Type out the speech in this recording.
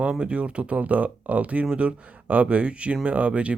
Devam ediyor. Totalda 6.24, AB 3.20, ABC.